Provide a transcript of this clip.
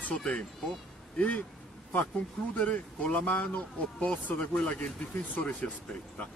Tempo e fa concludere con la mano opposta da quella che il difensore si aspetta.